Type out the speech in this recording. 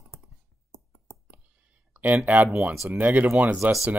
And add 1. So negative 1 is less than